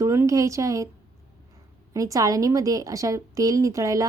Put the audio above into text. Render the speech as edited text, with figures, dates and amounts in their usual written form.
तळून घ्यायचे आहेत आणि चाळणीमध्ये अशा तेल नितळायला.